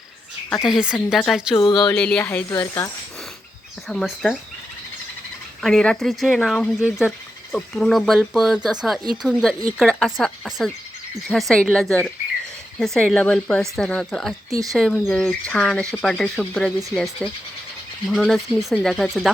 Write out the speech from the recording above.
आता हे संध्याकाळची उगवलेली आहेत बरं का, असं मस्त. आणि रात्रीचे ना म्हणजे जर पूर्ण बल्ब असा इथून जर इकडं असा असं ह्या साईडला जर ह्या साईडला बल्ब असताना तर अतिशय म्हणजे छान असे पांढरे शुभ्र दिसले असते. म्हणूनच मी संध्याकाळचं.